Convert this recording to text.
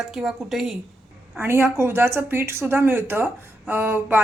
किंवा कुठेही. आणि ह्या कुळथाचं पीठसुद्धा मिळतं.